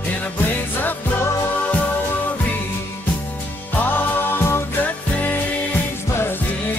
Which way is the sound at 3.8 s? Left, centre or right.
Left.